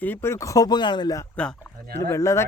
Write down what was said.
ഇനിയിപ്പോൾ ഒരു കോപ്പും കാണുന്നില്ല. ഇതാ ഇതിൽ വെള്ളം.